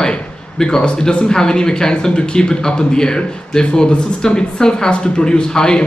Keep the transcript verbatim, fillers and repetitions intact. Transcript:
Because it doesn't have any mechanism to keep it up in the air. Therefore, the system itself has to produce high